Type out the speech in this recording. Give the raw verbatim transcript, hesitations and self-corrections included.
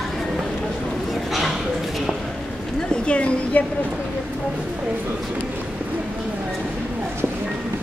Ну, я, я просто ее спросила.